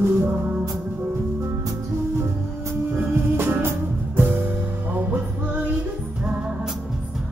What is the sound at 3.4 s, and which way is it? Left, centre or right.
Music, right.